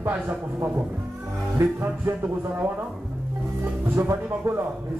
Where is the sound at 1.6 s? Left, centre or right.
Right.